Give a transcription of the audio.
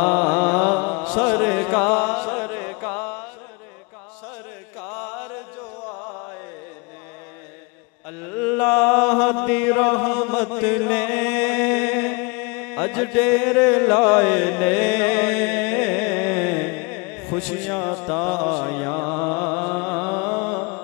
सरकार सरकार सरकार जो आए ने, अल्लाह दी रहमत ने अज डेरे लाए ने, खुशियां तायां।